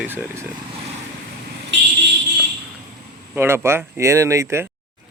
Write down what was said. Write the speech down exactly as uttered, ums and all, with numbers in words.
ಸರಿ ಸರಿ. ನೋಡಪ್ಪ, ಏನೇನೈತೆ.